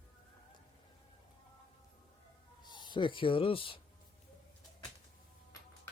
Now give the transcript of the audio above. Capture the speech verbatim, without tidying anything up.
Söküyoruz.